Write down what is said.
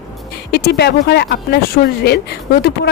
এটি ব্যবহারে আপনার শরীরের রোদে পোড়া।